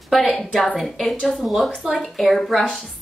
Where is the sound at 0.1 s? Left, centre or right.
Centre.